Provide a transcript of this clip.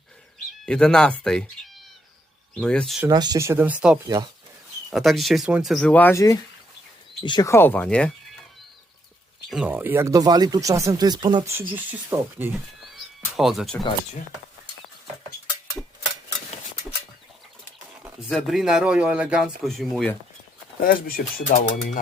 11. No jest 13,7 stopnia. A tak dzisiaj słońce wyłazi i się chowa, nie? No i jak dowali tu czasem, to jest ponad 30 stopni. Chodzę, czekajcie. Zebrina Rojo elegancko zimuje. Też by się przydało o niej.